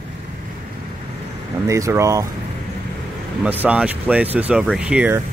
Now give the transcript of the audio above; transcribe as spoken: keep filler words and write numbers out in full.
And these are all massage places over here.